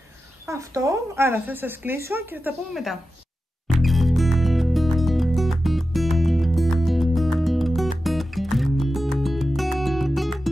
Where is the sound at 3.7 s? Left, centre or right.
Centre.